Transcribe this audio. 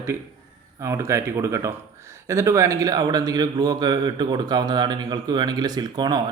അങ്ങോട്ട് കയറ്റി കൊടുക്കട്ടോ. എന്നിട്ട് വേണമെങ്കിൽ അവിടെ എന്തെങ്കിലും ഗ്ലൂ ഒക്കെ ഇട്ട് കൊടുക്കാവുന്നതാണ്. നിങ്ങൾക്ക് വേണമെങ്കിൽ സിലിക്കോണോ.